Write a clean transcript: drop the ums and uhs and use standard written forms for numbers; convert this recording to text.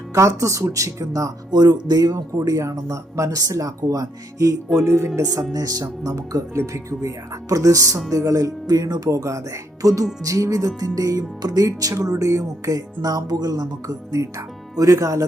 കാത്തു സൂക്ഷിക്കുന്ന ഒരു ദൈവം കൂടിയാണെന്ന് മനസ്സിലാക്കുവാൻ ഈ ഒലിവിന്റെ സന്ദേശം നമുക്ക് ലഭിക്കുകയാണ്. പ്രതിസന്ധികളിൽ വീണുപോകാതെ പൊതു ജീവിതത്തിന്റെയും പ്രതീക്ഷകളുടെയും ഒക്കെ നാമ്പുകൾ നമുക്ക് നീട്ടാം. ഒരു കാലത്ത്.